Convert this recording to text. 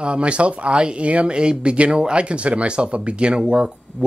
Myself, I am a beginner. I consider myself a beginner